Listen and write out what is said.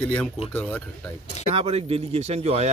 के लिए हम कोर्ट का दरवाज़ा खटखटाएंगे। यहाँ पर एक डेलीगेशन जो आया।